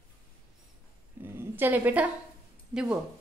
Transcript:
चले बेटा, दिवो।